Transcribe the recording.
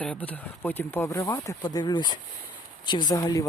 Треба буде потім пообривати, подивлюсь, чи взагалі.